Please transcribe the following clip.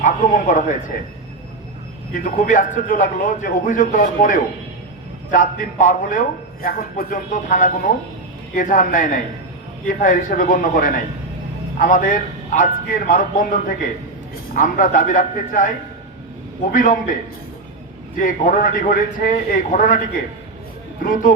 আক্রমণ করা হয়েছে। কিন্তু খুবই আশ্চর্য লাগলো যে অভিযোগ দেওয়ার পরেও 4 দিন পার হলেও এখন পর্যন্ত থানা কোনো এজাহার নেয় নাই, এফআইআর হিসেবে গণ্য করে নাই। আমাদের আজকের মানববন্ধন থেকে আমরা দাবি রাখতে চাই, অবিলম্বে যে ঘটনাটি ঘটেছে এই ঘটনাটিকে দ্রুত।